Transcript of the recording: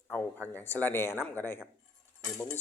เอาผักหยังสะระแหน่นำก็ได้ครับ นี่บ่มี